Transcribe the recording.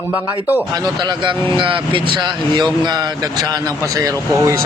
Mga ito. Ano talagang petsa yung dagsaan ng pasahero po uwi sa